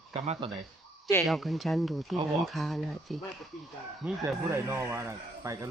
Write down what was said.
กลับมาตอนไหน เรากันฉันอยู่ที่ร้านค้านะสิ มีแต่ผู้ใดนอว่าน่ะไปกับ